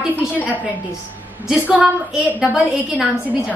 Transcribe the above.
Artificial apprentice, जिसको हम AA के नाम से भी जानते।